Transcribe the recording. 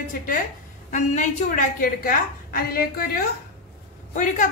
വെച്ചിട്ട് നന്നായി ചൂടാക്കിയെടുക്കുക. അതിലേക്കൊരു കപ്പ്.